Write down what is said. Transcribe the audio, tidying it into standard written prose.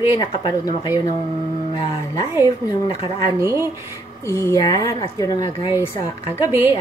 Nakapanood naman kayo ng live yung nakaraan ni Ian. At yun na nga guys, kagabi.